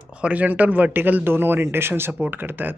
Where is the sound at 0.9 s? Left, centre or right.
Right.